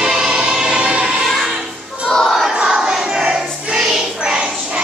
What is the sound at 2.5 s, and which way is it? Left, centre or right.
Choir, centre.